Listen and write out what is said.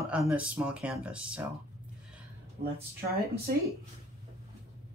On this small canvas. So let's try it and see.